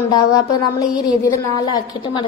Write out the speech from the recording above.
ഉണ്ടാവുക. അപ്പോൾ നമ്മൾ ഈ രീതിയിൽ നാലാക്കിയിട്ട്.